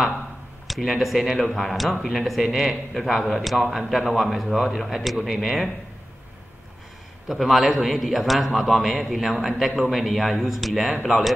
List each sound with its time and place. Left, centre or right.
0.7 s a man's voice: centre
7.2 s a man's voice: centre